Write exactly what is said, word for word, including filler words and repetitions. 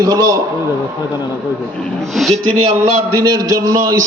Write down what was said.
হলো যে তিনি আল্লাহর দিনের জন্য।